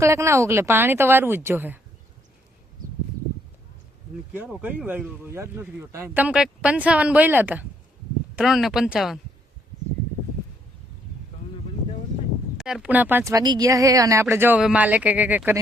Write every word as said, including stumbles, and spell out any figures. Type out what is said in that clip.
કલાક ના ઉકલે, પાણી તો વારવું જ જોહે. ક્યારો કઈ વાયરો તો યાદ નથી રહ્યો ટાઈમ. તમે કંઈક પંચાવન બોલ્યા હતા, ત્રણ ને પંચાવન. ત્રણ પંચાવન નહીં. ચાર પૂણા પાંચ વાગી ગયા છે અને આપણે જો હવે માલ એક એક એક એક કરીને.